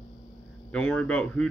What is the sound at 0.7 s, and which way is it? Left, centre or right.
Speech, centre.